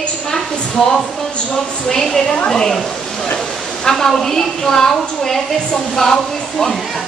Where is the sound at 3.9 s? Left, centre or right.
Centre.